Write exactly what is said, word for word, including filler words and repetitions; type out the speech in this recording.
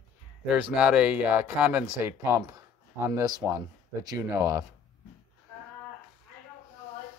There's not a uh, condensate pump on this one that you know of. Uh, I don't know.